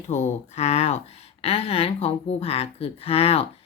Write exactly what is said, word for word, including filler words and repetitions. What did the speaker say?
โทข้าว อาหารของภูผาคือข้าว